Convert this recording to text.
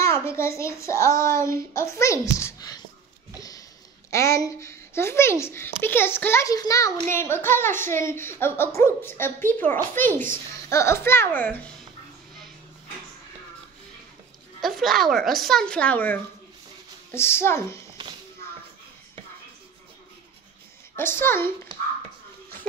Because it's a things. And the things, because collective noun will name a collection of a group of people or things, a flower, a flower, a sunflower, a sun, a sun.